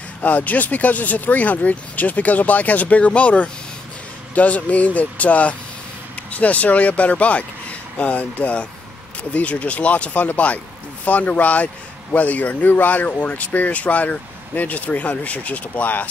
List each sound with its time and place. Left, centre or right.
0.2 s speech: left